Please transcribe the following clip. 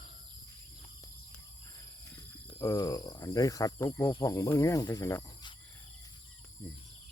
อันใดขาดตกบกพร่องเบิ่งแยงไปซั่นแหล้ว